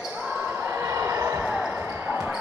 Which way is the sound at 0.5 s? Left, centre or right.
Right.